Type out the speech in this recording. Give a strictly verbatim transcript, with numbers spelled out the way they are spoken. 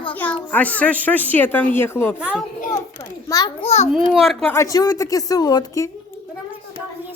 А що, що ще там є, хлопці? Морковка. Морква. А чому ви такі солодкі? Потому что там есть.